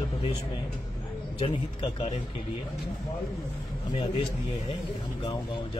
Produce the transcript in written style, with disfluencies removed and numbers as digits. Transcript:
प्रदेश में जनहित का कार्य के लिए हमें आदेश दिए हैं कि हम गांव-गांव।